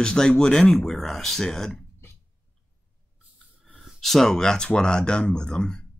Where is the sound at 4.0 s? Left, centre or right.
Centre.